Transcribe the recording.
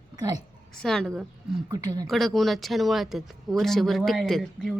काय? सांडगं. मग कुठं? कडक उन्हात छान वाळतात, वर्षभर टिकतात.